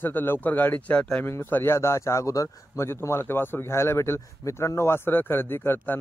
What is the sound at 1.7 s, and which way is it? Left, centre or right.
Speech, left.